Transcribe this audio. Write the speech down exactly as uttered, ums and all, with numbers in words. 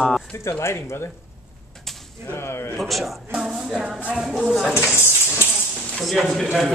Pick the lighting, brother. All right. Hook shot. Yeah.